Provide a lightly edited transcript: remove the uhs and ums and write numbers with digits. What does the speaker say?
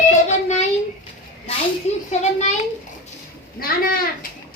799679। না না।